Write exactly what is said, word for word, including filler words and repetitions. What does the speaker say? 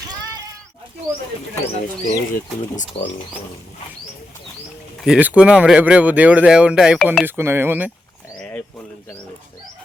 Storage ఎక్కువ తీసుకోవాలి phone. తీసుకుందాం రేపు రేపు దేవుడి దయ ఉంటే ఐఫోన్ తీసుకుందాం, ఏముంది. ఐఫోన్ ఎంతైనా వేస్ట్.